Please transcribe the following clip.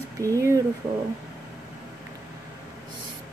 Beautiful.